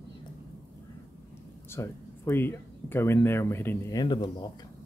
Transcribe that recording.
So if we go in there and we're hitting the end of the lock,